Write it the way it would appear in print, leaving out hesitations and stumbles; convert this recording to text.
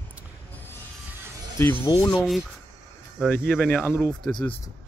Die Wohnung hier, wenn ihr anruft, es ist